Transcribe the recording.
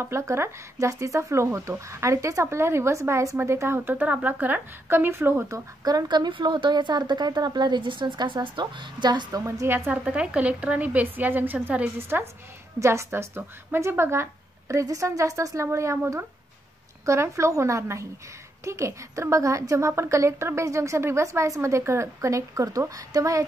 आपला करंट जास्तीचा फ्लो होतो. आणि तेच आपल्या रिव्हर्स बायसमध्ये काय होतं, तर आपला करंट कमी फ्लो होतो. करंट कमी फ्लो होतो याचा अर्थ काय, तर आपला रेजिस्टन्स कसा असतो? जास्त. म्हणजे याचा अर्थ काय, कलेक्टर आणि बेस या जंक्शनचा रेजिस्टन्स जास्त असतो. म्हणजे बघा, रेजिस्टन्स जास्त असल्यामुळे यामधून करंट फ्लो होणार नाही. ठीक आहे. तर बघा, जेव्हा आपण collector base junction reverse बायसमध्ये connect करतो तेव्हा.